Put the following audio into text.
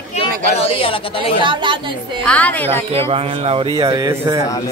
Yo me quedo. La orilla, la Cataleya. Ah, de la que van en la orilla de ese.